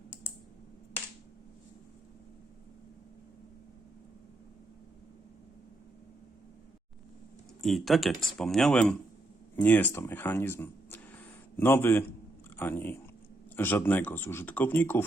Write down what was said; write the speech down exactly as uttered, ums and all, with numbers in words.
I tak jak wspomniałem, nie jest to mechanizm nowy ani żadnego z użytkowników.